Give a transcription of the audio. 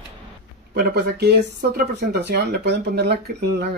Bueno, pues aquí es otra presentación. Le pueden poner la